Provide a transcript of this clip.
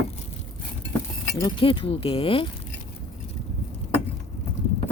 이렇게 두 개.